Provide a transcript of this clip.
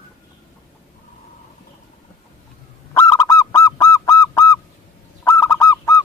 (no speech)